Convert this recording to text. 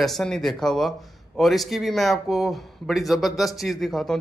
ऐसा नहीं देखा हुआ। और इसकी भी मैं आपको बड़ी ज़बरदस्त चीज़ दिखाता हूँ।